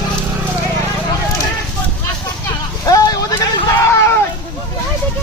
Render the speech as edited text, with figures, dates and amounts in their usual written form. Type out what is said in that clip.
এই ওদিকে।